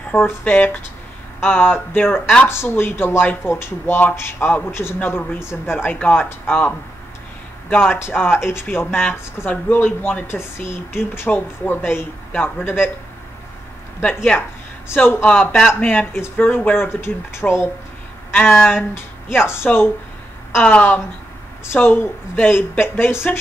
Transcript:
Perfect. They're absolutely delightful to watch, which is another reason that I got HBO Max, because I really wanted to see Doom Patrol before they got rid of it. But yeah, so Batman is very aware of the Doom Patrol, and yeah, so they essentially